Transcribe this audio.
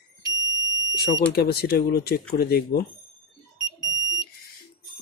সকল ক্যাপাসিটারগুলো চেক করে দেখব।